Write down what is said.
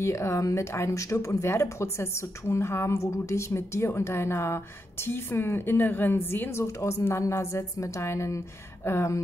Mit einem Stirb- und Werdeprozess zu tun haben, wo du dich mit dir und deiner tiefen inneren Sehnsucht auseinandersetzt, mit deinen